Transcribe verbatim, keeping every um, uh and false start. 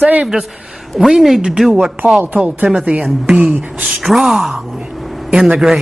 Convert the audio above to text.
Saved us. We need to do what Paul told Timothy and be strong in the grace.